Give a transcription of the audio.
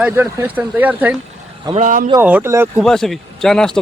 જણ ફ્રેશ થઈને તૈયાર થઈને હમણાં આમ જો હોટલે ઊભા છે, ચા નાસ્તો.